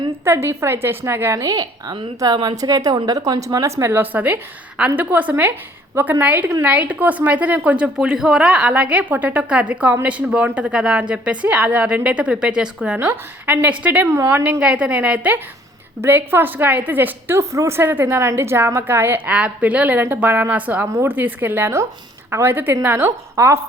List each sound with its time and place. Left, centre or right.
0.3 s a woman's voice: right
1.9 s a woman's voice: right
2.6 s a woman's voice: right
3.4 s a woman's voice: right
3.9 s a woman's voice: right
7.9 s a woman's voice: centre
13.0 s a woman's voice: right
14.1 s a woman's voice: right
14.6 s a woman's voice: centre
16.0 s a woman's voice: right
20.8 s a woman's voice: right
21.1 s a woman's voice: right